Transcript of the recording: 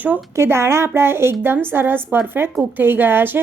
છો કે દાણા આપણા એકદમ સરસ પરફેક્ટ કૂક થઈ ગયા છે.